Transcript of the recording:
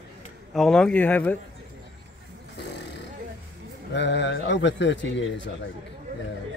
How long you have it? Over 30 years, I think. Yeah.